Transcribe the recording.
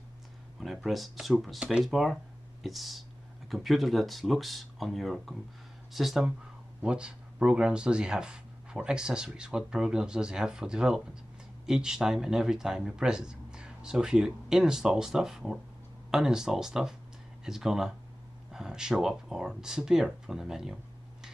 When I press super spacebar, it's a computer that looks on your system, what programs does he have for accessories, what programs does he have for development, each time and every time you press it. So if you install stuff or uninstall stuff, it's gonna show up or disappear from the menu.